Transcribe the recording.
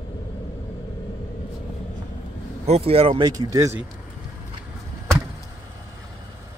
Hopefully I don't make you dizzy.